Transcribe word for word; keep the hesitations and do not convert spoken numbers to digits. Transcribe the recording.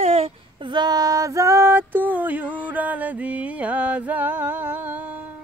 যা যা তুই উড়াল দিয়া যা।